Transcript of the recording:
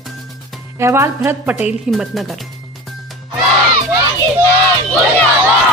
અહેવાલ ભરત પટેલ, હિંમતનગર.